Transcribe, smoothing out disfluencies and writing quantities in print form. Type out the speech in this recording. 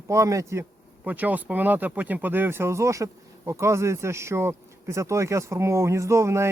Пам'яті почав споминати, а потім подивився у зошит. Оказується, що після того, як я сформував гніздо, в неї